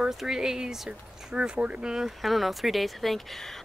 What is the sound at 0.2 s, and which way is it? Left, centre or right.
Speech, centre.